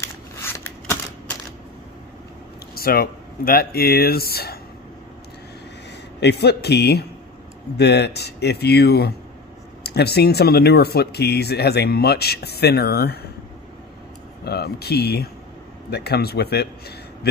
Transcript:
So that is a FlipKey that, if you have seen some of the newer FlipKeys, it has a much thinner key that comes with it.